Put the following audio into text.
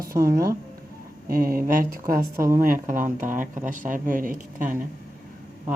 Sonra vertigo hastalığına yakalandılar arkadaşlar. Böyle iki tane.